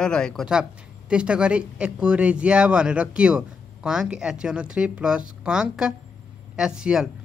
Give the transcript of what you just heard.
रहेको छ। त्यस्तै गरी एक्वारेजिया भनेर के हो? Conc HNO3 plus conc HCl।